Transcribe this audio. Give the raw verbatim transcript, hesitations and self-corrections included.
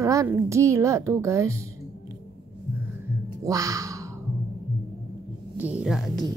Gila tuh guys. Wow. Gila, gila.